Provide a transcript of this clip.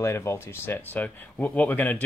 Voltage set. So what we're going to